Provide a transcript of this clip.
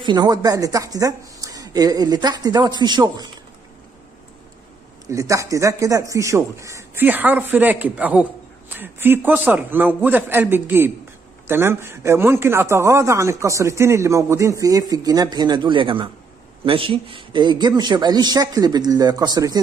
هنا هو بقى اللي تحت ده، اللي تحت دوت فيه شغل، اللي تحت ده كده فيه شغل، في حرف راكب اهو، في كسر موجودة في قلب الجيب، تمام. ممكن اتغاضى عن الكسرتين اللي موجودين في إيه، في الجناب هنا دول يا جماعة، ماشي. الجيب مش هيبقى ليه شكل بالكسرتين.